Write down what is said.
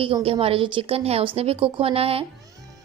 क्योंकि हमारा जो चिकन है उसने भी कुक होना है।